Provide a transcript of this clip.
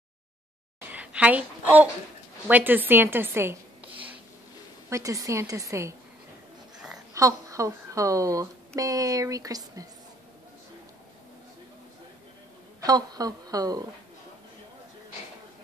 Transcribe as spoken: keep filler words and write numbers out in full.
Hi. Oh, what does Santa say? What does Santa say? Ho, ho, ho. Merry Christmas. Ho, ho, ho.